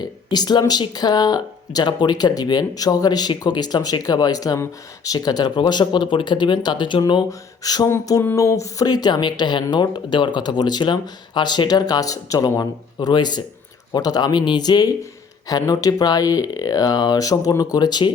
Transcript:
ইসলাম শিক্ষা যারা পরীক্ষা দিবেন, সহকারী শিক্ষক ইসলাম শিক্ষা বা ইসলাম শিক্ষা যারা প্রভাষক পদে পরীক্ষা দিবেন, তাদের জন্য সম্পূর্ণ ফ্রিতে আমি একটা হ্যান্ড নোট দেওয়ার কথা বলেছিলাম, আর সেটার কাজ চলমান রয়েছে। অর্থাৎ আমি নিজেই হ্যান্ড নোটটি প্রায় সম্পূর্ণ করেছি।